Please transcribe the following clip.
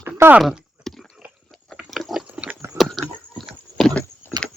Tar.